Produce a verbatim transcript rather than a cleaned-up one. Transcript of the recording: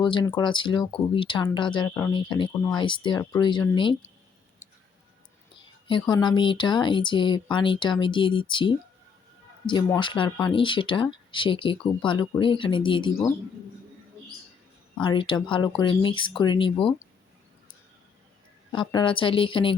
Frozen করা ছিল, খুবই ঠান্ডা, যার কারণে এখানে কোনো আইস দেওয়ার প্রয়োজন নেই। এখন আমি এটা এই যে পানিটা আমি দিয়ে দিচ্ছি, যে মশলার পানি, সেটা সেকে খুব ভালো করে এখানে দিয়ে দিব। আর এটা ভালো করে মিক্স করে নিব। আপনারা চাইলে এখানে।